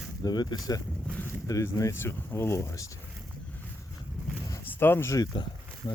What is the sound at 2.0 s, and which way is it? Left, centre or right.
Speech, left.